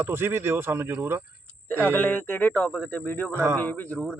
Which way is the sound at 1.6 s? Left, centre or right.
Left.